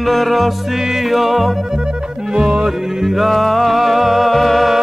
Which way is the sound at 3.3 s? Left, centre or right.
Centre.